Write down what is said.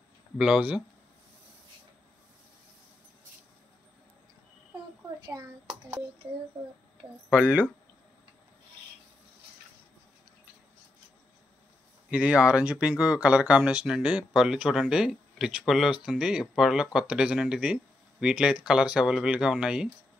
Blouse, పళ్ళు. ఇది orange pink colour combination అండి. పళ్ళు చూడండి, రిచ్ పళ్ళు వస్తుంది. ఉప్పాడలో కొత్త డిజైన్ అండి ఇది. వీటిలో అయితే కలర్స్ అవైలబుల్గా ఉన్నాయి.